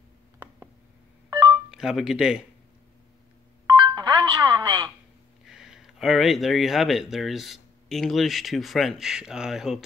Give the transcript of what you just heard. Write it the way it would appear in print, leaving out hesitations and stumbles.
Have a good day. Bonne journée. All right, there you have it. There's English to French. I hope.